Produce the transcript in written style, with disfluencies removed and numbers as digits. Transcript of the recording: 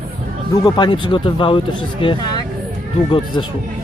Długo panie przygotowywały te wszystkie? Tak. Długo to zeszło.